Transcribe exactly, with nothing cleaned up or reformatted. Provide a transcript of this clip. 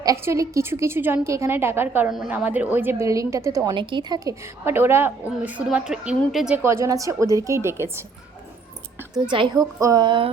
Actually কিছু কিছু জনকে এখানে ডাকার কারণ, মানে আমাদের ওই যে বিল্ডিংটাতে তো অনেকেই থাকে, বাট ওরা শুধুমাত্র ইউনিটের যে কজন আছে ওদেরকেই ডেকেছে। তো যাই হোক।